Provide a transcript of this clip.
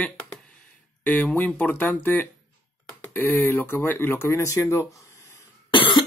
Muy importante lo que viene siendo.